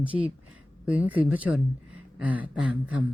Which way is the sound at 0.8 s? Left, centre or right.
Centre.